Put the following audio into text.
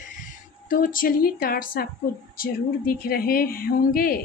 तो चलिए, कार्ड्स आपको ज़रूर दिख रहे होंगे।